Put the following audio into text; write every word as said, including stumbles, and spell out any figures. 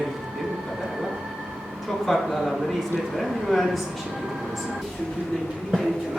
Bildikleri bu kadar ama çok farklı alanlara hizmet veren bir mühendislik şirketi burası. Sürdürülebilirliği gereken.